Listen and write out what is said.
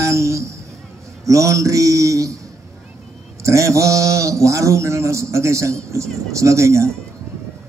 Laundry, travel, warung dan sebagainya.